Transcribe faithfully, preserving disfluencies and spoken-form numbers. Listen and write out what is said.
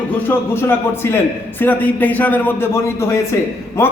ঘোষক ঘোষণা করছিলেন। সিরাত ইবনে হিশামের মধ্যে বর্ণিত হয়েছে।